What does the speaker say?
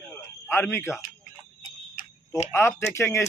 Army का। तो आप देखेंगे।